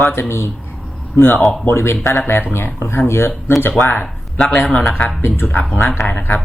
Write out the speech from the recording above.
ก็จะมี เหงื่อออกบริเวณใต้รักแร้ตรงนี้ค่อนข้างเยอะ เนื่องจากว่ารักแร้ของเรานะครับ เป็นจุดอับของร่างกายนะครับ